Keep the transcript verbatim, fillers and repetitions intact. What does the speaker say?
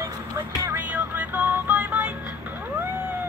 Materials with all my might.